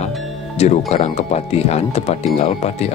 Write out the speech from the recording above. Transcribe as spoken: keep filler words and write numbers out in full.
Jero Karang Kepatihan, tempat tinggal Patih.